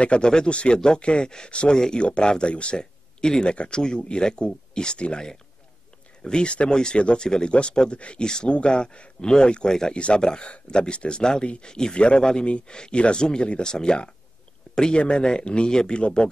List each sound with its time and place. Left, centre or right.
0.0 s speech: left
6.2 s speech: left